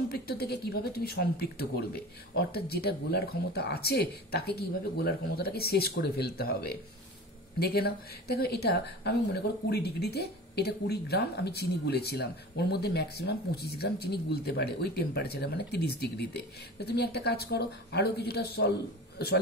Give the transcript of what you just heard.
অসম্পৃক্ত থেকে কিভাবে তুমি সম্পৃক্ত করবে, অর্থাৎ যেটা গোলার ক্ষমতা আছে তাকে কিভাবে গোলার ক্ষমতাটাকে শেষ করে ফেলতে হবে। দেখে নাও, দেখো এটা আমি মনে করো 20 ডিগ্রিতে, এটা 20 গ্রাম আমি চিনি গুলেছিলাম, ওর মধ্যে ম্যাক্সিমাম 25 গ্রাম চিনি গুলতে পারে ওই টেম্পারেচারে, মানে 30 ডিগ্রিতে। তো তুমি একটা কাজ করো, আরও কিছুটা সলিড।